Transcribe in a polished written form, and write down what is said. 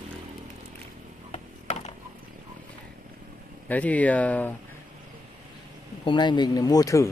Đấy thì hôm nay mình mua thử.